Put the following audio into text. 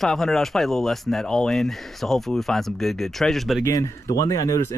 $500, probably a little less than that all in. So hopefully we find some good, good treasures. But again, the one thing I noticed